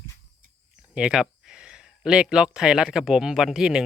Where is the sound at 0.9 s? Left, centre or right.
Centre.